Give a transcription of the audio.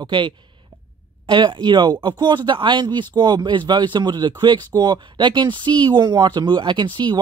Okay? You know, of course, the IMDb score is very similar to the critic score. I can see you won't watch the movie. I can see.